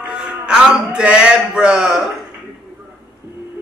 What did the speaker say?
I'm dead, bruh.